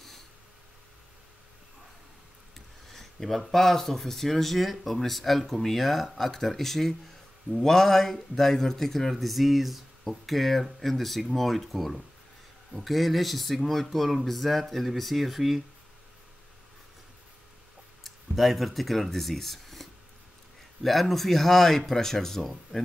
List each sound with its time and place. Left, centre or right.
2.5 s speech: centre
18.0 s speech: centre